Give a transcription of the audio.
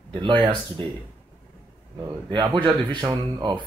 The lawyers today. The Abuja division of